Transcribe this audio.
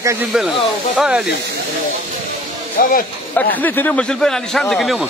جلبانه. علي. هاك خذيت اليوم جلبانه، علي عندك اليوم؟